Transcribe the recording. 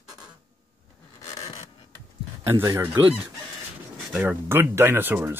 And they are good. They are good dinosaurs.